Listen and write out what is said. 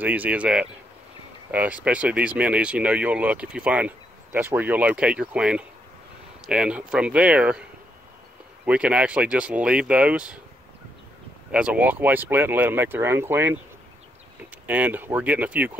Easy as that. Especially these minis, you know, you'll look, if you find that's where you'll locate your queen. And from there, we can actually just leave those as a walkaway split and let them make their own queen. And we're getting a few